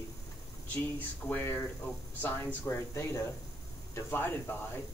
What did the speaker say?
G squared sine squared theta divided by